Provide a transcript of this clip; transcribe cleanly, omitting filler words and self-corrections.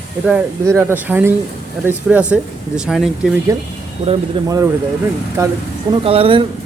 এটা ভিতরে একটা শাইনিং একটা স্প্রে আছে, যে শাইনিং কেমিক্যাল, ওটার ভিতরে ময়লা উঠে যায়। এবং কোনো কালারের।